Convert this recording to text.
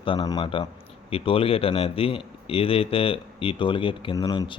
అనమాట. ఈ toll gate అనేది ఏదైతే ఈ టోల్ గేట్ కింద నుంచి.